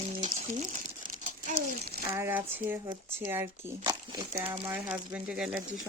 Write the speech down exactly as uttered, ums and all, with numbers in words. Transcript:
নিয়েছি। আর আছে হচ্ছে আর কি, এটা আমার হাজব্যান্ডের অ্যালার্জি।